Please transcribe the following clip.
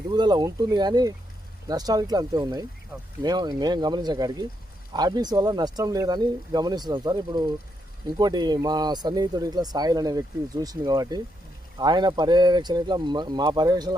ఎదుగుదల ఉంటుంది కానీ నష్టాలు ఇట్లా అంతే ఉన్నాయి. మేము గమనించే కాడికి ఆబీస్ వల్ల నష్టం లేదని గమనిస్తున్నాం సార్. ఇప్పుడు ఇంకోటి మా సన్నిహితుడు ఇట్లా సాయిల్ అనే వ్యక్తి చూసింది కాబట్టి ఆయన పర్యవేక్షణ ఇట్లా మా పర్యవేక్షణలో.